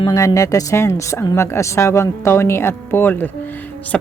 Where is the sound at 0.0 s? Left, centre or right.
Centre.